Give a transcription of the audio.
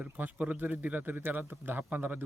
Phosphorus जरी दिला तरी त्याला 10-15 दिवस.